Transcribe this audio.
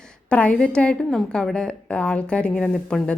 പ്രൈവറ്റായിട്ടും നമുക്കവിടെ ആൾക്കാരിങ്ങനെ നിൽപ്പുണ്ട്.